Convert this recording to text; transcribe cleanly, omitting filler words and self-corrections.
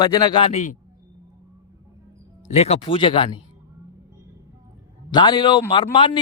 భజన కానీ లేక పూజ కానీ దానిలో మర్మాన్ని.